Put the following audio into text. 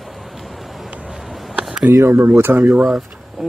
And you don't remember what time you arrived?